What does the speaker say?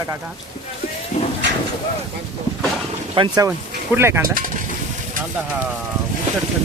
काका, 55. कुठला आहे कांदा? कांदा हा.